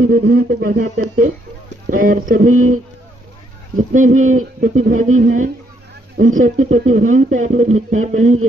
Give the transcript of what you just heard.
गतिविधियों को बढ़ा करके और सभी जितने भी प्रतिभागी हैं उन सबकी प्रतिभाओं को आप लोग निखार रहे हैं। ये।